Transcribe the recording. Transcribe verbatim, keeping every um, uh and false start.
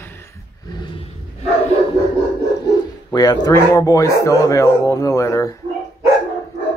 We have three more boys still available in the litter.